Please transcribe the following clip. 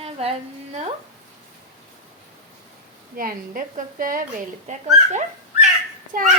വന്നു. രണ്ട് കൊക്ക്, വെളുത്ത കൊക്ക്.